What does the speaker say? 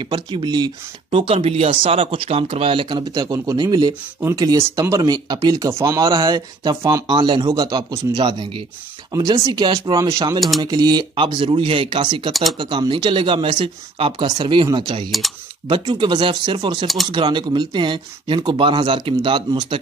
पर्ची भी ली, टोकन भी लिया, सारा कुछ काम करवाया, लेकिन अभी तक उनको नहीं मिले। उनके लिए सितंबर में अपील का फॉर्म आ रहा है। जब फॉर्म ऑनलाइन होगा तो आपको समझा देंगे। Emergency cash programme में शामिल होने के लिए अब ज़रूरी है 8171 का काम नहीं चलेगा, मैसेज आपका सर्वे होना चाहिए। बच्चों के वज़ाइफ सिर्फ और सिर्फ उस घराने को मिलते हैं जिनको 12,000 की इमदाद मुस्तकिल।